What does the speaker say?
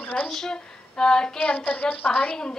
भ्रंश के अंतर्गत पहाड़ी हिंदी।